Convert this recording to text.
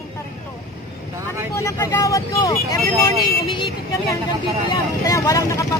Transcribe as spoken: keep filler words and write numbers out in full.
Rito. Kami po ng kagawad ko. Every morning, umiikot kami hanggang dito yan. Kaya walang nakapara.